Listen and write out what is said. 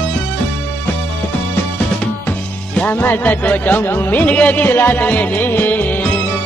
ရာမတတ်တော်အကြောင်းကိုမင်းတကယ်သိသလားတကယ်ချင်း။